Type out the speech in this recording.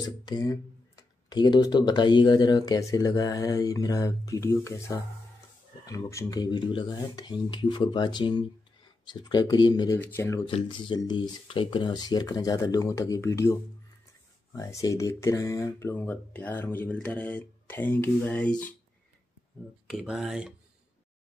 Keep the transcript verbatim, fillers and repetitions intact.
सकते हैं। ठीक है दोस्तों, बताइएगा ज़रा कैसे लगा है ये मेरा वीडियो, कैसा अनबॉक्सिंग का ये वीडियो लगा है। Thank you for watching. Subscribe करिए मेरे चैनल को, जल्दी से जल्दी सब्सक्राइब करें और शेयर करें ज़्यादा लोगों तक ये वीडियो। ऐसे ही देखते रहें, आप लोगों का प्यार मुझे मिलता रहे। Thank you guys, okay bye.